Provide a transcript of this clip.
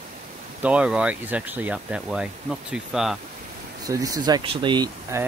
Diorite is actually up that way, not too far. So this is actually